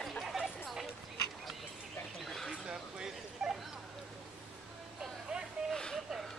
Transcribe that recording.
Repeat that, please.